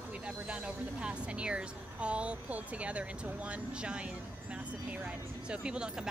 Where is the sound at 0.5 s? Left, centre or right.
Centre.